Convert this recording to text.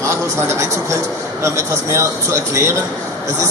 Haushalte Einzug hält, etwas mehr zu erklären. Es ist